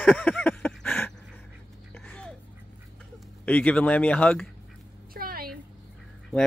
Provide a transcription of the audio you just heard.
Are you giving Lammy a hug? Trying.